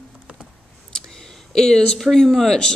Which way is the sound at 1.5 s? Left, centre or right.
Centre.